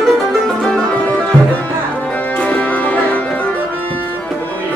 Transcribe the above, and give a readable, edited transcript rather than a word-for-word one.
(no speech)